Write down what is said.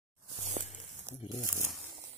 Look at that.